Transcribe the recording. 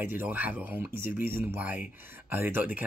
They don't have a home. Is the reason why they cannot.